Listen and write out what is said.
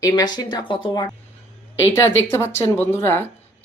এই মেশিনটা কত ওয়াট, এইটা দেখতে পাচ্ছেন বন্ধুরা।